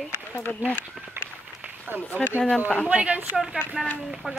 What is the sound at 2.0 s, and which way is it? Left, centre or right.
Speech, left.